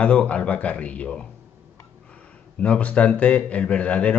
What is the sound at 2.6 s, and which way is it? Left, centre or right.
A man's voice, left.